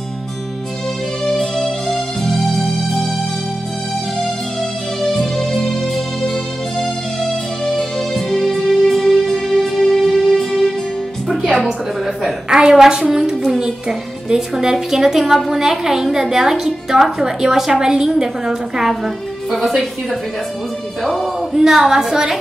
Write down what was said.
Por que a música da Bela e a Fera? Ah, eu acho muito bonita. Desde quando eu era pequena, eu tenho uma boneca ainda dela que toca, eu achava linda quando ela tocava. Foi você que quis aprender essa música, então? Não, a Sora.